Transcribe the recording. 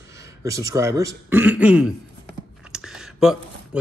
or subscribers. But